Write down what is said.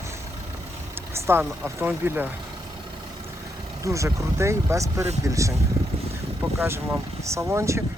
Стан автомобіля дуже крутий, без перебільшень. Покажемо вам салончик.